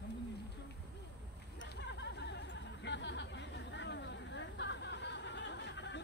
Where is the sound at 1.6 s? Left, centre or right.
Left.